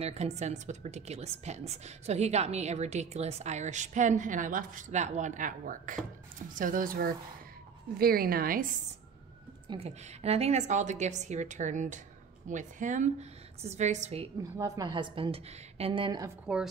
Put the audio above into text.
Their consents with ridiculous pens. So he got me a ridiculous Irish pen, and I left that one at work. So those were very nice. Okay, and I think that's all the gifts he returned with him. This is very sweet. Love my husband. And then, of course,